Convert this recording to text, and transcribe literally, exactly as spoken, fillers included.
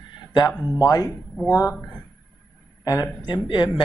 That might work, and it, it, it